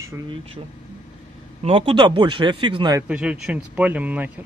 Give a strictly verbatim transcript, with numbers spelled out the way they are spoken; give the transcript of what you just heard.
Что ли, или что? Ну а куда больше? Я фиг знает, еще что-нибудь спалим нахер.